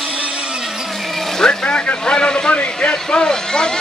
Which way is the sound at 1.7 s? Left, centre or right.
Left.